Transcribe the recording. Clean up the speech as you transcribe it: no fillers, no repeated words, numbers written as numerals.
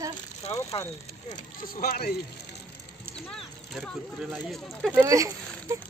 वो खा रही है, सुसवा रही है। इधर कुरकुरे लाइए।